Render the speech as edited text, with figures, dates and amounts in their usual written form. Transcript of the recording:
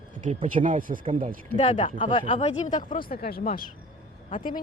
Такий починається скандальчик. Такий, Да. А такий початок. Вадим так просто каже: "Маш, а ти мені